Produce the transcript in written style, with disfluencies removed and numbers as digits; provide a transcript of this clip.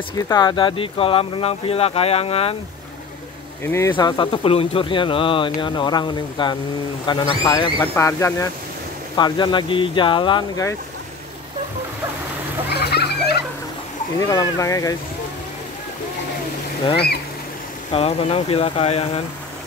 Kita ada di kolam renang Villa Kayangan. Ini salah satu peluncurnya. No, ini anak orang ini bukan anak saya, bukan Farjan ya. Farjan lagi jalan, guys. Ini kolam renangnya, guys. Nah, kolam renang Villa Kayangan.